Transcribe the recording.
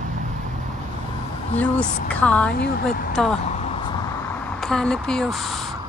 Blue sky with the canopy of